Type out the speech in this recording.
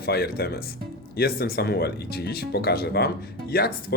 FireThemes. Jestem Samuel i dziś pokażę Wam, jak stworzyć